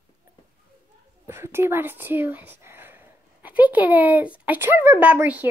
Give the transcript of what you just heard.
2 minus 2 is, I think it is, I try to remember here.